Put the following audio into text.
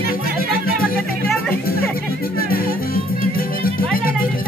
Espérate, para que te grabe. Baila, Lenita.